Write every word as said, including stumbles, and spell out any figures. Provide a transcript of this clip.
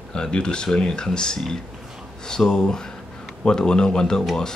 Uh, due to swelling, you can't see. So what the owner wanted was